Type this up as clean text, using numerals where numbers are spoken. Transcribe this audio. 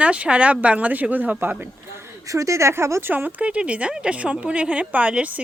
সারা বাংলাদেশে কোথাও পাবেন। শুরুতে দেখাবো চমৎকার একটা ডিজাইন। এটা সম্পূর্ণ এখানে পার্লের।